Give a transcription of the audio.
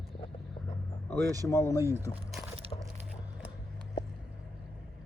Але я ще мало наїздив.